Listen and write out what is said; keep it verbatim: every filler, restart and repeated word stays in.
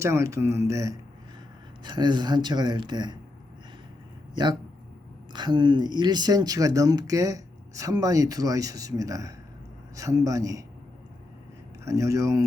장을 떴는데 산에서 산책을 할 때 약 한 일 센티미터가 넘게 산반이 들어와 있었습니다. 산반이 한 요정도.